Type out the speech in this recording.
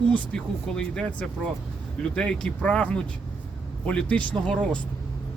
Успіху, коли йдеться про людей, які прагнуть політичного росту.